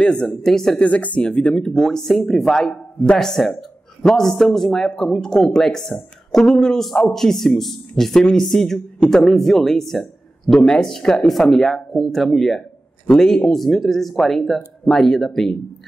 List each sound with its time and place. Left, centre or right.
0.0 s speech: left
0.3 s speech: centre
0.8 s speech: left; by 15.5 s centre